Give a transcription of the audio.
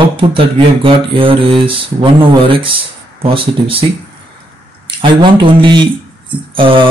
Output that we have got here is 1 over x positive c. I want only